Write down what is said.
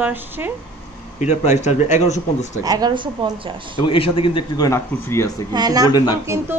আসছে? এটার প্রাইসটা আসবে 1150 টাকা। 1150। এবং এর সাথে কিন্তু একটি করে নাকফুল ফ্রি আছে, কিন্তু গোল্ডেন নাকফুল। কিন্তু।